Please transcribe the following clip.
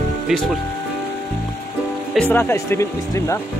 Peaceful. इस तरह का स्ट्रीम ना।